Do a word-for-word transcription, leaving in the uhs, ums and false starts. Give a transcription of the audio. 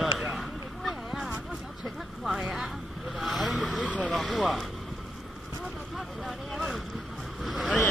我来啊啦，我想揣较快啊。啊，你你揣偌久啊？我都拍电话咧，我就。啊，你。